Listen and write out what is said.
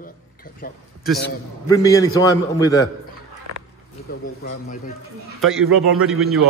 Catch up. Just ring me anytime and we're there. We'll go walk round maybe. Thank you, Rob. I'm ready when you are.